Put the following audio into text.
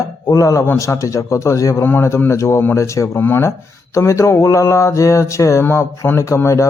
ઓલાલા પણ છાંટી શકો છો, જે પ્રમાણે તમને જોવા મળે છે એ પ્રમાણે. તો મિત્રો, ઓલાલા જે છે એમાં ફ્લોનિકામાઇડ.